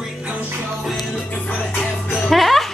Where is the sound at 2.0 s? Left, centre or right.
Centre.